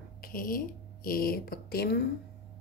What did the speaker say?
Oke, i potim.